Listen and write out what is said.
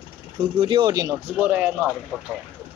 フグ料理のズボラ屋のあること。